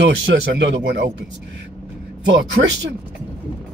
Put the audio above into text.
Door shuts, another one opens. For a Christian,